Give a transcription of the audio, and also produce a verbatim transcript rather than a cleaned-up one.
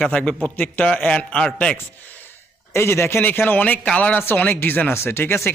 থাকবে প্রত্যেকটা এন আর ট্যাক্স। এই যে দেখেন, এখানে অনেক কালার আছে, অনেক ডিজাইন আছে, ঠিক আছে।